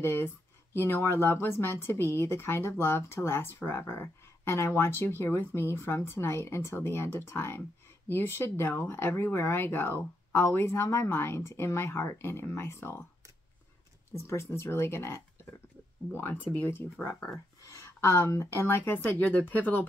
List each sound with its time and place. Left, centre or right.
0.0 s speech: left
14.1 s speech: left
17.6 s speech: left